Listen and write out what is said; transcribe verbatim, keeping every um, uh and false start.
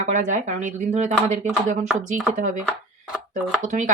করা যায়, কারণ এই দুদিন ধরে তো আমাদেরকে শুধু এখন সবজিই খেতে হবে। তো প্রথমেই।